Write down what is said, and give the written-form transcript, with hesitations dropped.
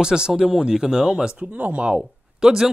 Possessão demoníaca. Não, mas tudo normal. Tô dizendo.